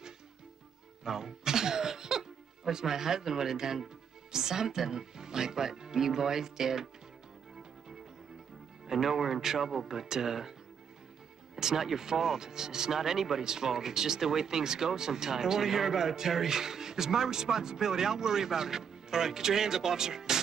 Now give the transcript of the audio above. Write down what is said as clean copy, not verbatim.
No. Wish my husband would have done something like what you boys did. I know we're in trouble, but it's not your fault. It's not anybody's fault. It's just the way things go sometimes. I don't want to hear about it, Terry. It's my responsibility. I'll worry about it. All right, get your hands up, officer.